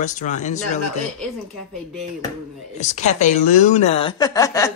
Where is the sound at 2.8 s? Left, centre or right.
Left.